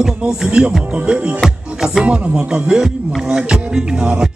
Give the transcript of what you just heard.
No CD ya Makaveli, akasema na Makaveli, Marakeri na.